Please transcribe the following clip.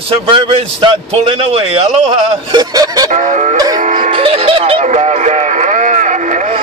Suburban, start pulling away. Aloha.